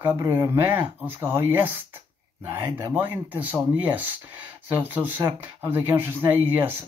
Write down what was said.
bröd med och ska ha jäst. Nej, det var inte sån jäst. Så det kanske sån här jäst.